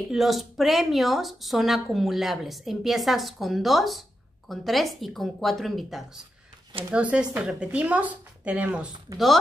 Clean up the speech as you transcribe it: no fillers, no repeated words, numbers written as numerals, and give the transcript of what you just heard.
Los premios son acumulables. Empiezas con 2, con 3 y con 4 invitados. Entonces, te repetimos, tenemos 2.